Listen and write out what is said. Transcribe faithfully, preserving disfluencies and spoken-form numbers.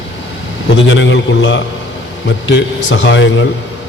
പൊതുജനങ്ങൾക്കുള്ള മറ്റ് സഹായങ്ങൾ.